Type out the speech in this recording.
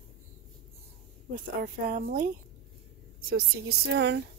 with our family. So see you soon.